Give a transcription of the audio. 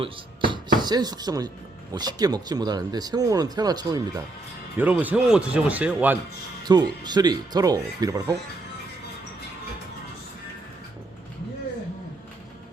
센 숙성을 뭐 쉽게 먹지 못하는데 생홍어는 태어나 처음입니다. 여러분 생홍어 드셔보세요. 1, 2, 3, 토로 비로바로포.